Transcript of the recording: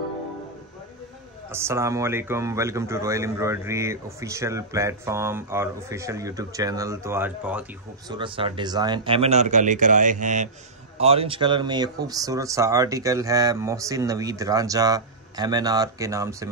अस्सलामुअलैकुम, welcome to Royal Embroidery official platform और official YouTube channel. तो आज बहुत ही खूबसूरत सा डिज़ाइन MNR का लेकर आए हैं। ऑरेंज कलर में ये खूबसूरत सा आर्टिकल है, मोहसिन नवीद रांझा MNR के नाम से।